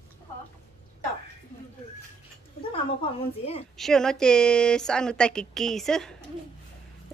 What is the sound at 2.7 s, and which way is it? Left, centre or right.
Speech, centre.